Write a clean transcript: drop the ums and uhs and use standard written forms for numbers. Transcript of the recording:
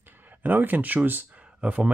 And now we can choose for